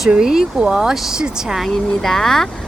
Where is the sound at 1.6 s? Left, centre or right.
Centre.